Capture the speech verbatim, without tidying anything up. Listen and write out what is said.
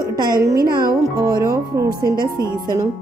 ടൈമിനാവും ഓരോ ഫ്രൂട്ട്സിന്റെ സീസണും.